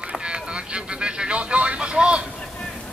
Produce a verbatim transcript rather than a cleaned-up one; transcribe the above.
続いて高木純平選手、両手を上げましょう。